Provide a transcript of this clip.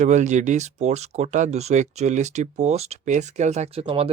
GD sports quota, 241টি post. Pay scale থাকছে তোমাদের।